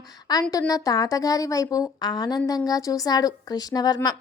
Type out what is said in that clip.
అంటున్న తాతగారి వైపు ఆనందంగా చూశాడు కృష్ణవర్మ.